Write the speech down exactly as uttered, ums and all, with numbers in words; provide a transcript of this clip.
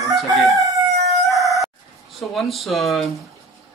Once again. So once uh,